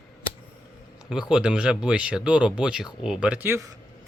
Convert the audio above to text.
Виходимо вже ближче до робочих обертів.